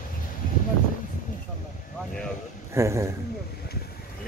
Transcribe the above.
Bunlar sevimsiz insanlar. Niye abi?